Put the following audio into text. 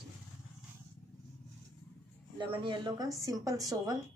Lemon yellow का simple sober.